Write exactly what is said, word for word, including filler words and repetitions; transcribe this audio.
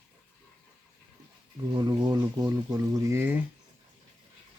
গোল গোল গোল গোল ঘুরিয়ে।